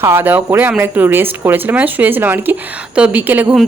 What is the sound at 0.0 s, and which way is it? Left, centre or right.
Speech, right.